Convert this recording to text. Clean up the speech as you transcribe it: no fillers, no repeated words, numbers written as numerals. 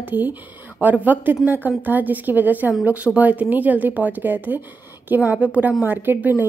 थी और वक्त इतना कम था जिसकी वजह से हम लोग सुबह इतनी जल्दी पहुंच गए थे कि वहाँ पे पूरा मार्केट भी नहीं।